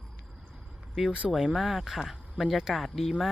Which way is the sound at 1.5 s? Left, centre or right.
Centre.